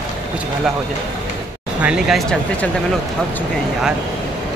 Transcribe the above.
कुछ भला हो जाए। फाइनली गाइस चलते चलते हम लोग थक चुके हैं यार।